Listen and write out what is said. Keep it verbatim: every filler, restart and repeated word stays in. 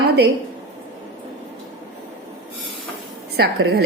मध्ये साखर घालायची.